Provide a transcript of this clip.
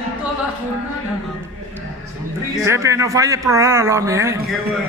Toda jornada. Pepe, no falles plorar a l'home, eh?